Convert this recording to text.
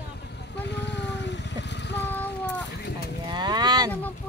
Maloy, mawa. Ayan. Naman po.